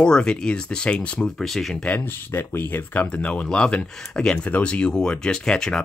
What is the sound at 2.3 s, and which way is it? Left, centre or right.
Speech, left.